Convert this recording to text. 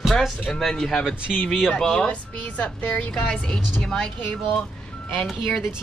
Press, and then you have a TV above. USBs up there, you guys, HDMI cable, and here the